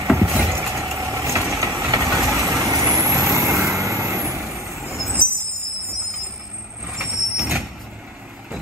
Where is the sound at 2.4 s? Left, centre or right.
Right.